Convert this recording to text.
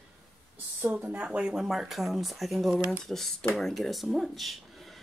So then that way when Mark comes, I can go run to the store and get us some lunch.